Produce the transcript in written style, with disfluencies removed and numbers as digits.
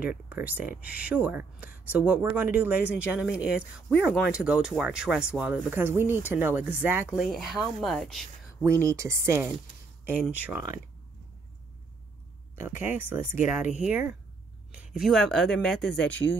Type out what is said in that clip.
100% sure. So what we're going to do, ladies and gentlemen, is we are going to go to our Trust Wallet because we need to know exactly how much we need to send in Tron. Okay, so let's get out of here. If you have other methods that you